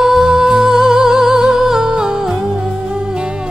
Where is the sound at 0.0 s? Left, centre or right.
Centre.